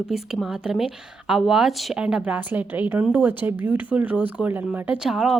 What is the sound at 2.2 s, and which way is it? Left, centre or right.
Speech, right.